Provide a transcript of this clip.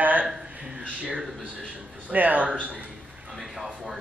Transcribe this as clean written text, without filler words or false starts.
Can you share the position? Because like No. Thursday, I'm in California.